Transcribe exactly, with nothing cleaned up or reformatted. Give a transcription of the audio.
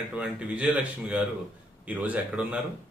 అటువంటి విజయలక్ష్మి గారు ఈరోజు ఎక్కడున్నారు?